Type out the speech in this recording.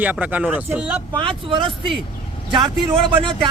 આ પ્રકારનો રસ્તો? છેલ્લા 5 વર્ષથી જ્યારથી રોડ બન્યો.